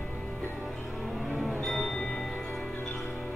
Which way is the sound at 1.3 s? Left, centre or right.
Centre.